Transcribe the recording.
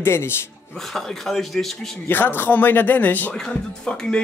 Dennis. Ik ga deze discussie niet Je gaat toch gewoon mee naar Dennis? Bro, ik ga niet tot fucking